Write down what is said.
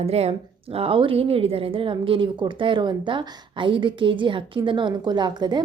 ಅಂದರೆ ಅವ್ರು ಏನು ಹೇಳಿದ್ದಾರೆ ಅಂದರೆ, ನಮಗೆ ನೀವು ಕೊಡ್ತಾ ಇರುವಂಥ 5 kg ಅಕ್ಕಿಯಿಂದನೂ ಅನುಕೂಲ ಆಗ್ತದೆ.